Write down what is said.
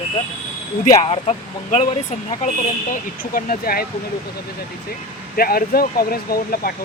तर उद्या अर्थात मंगळवारी संध्याकाळपर्यंत इच्छुकांना जे आहे पुणे लोकसभेसाठीचे ते अर्ज काँग्रेस भवनला पाठवले.